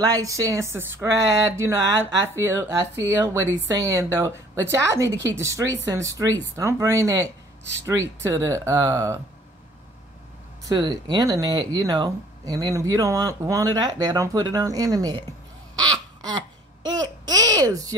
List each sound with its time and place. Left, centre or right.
0.0 s speech: centre
10.6 s speech: centre
16.2 s babbling: centre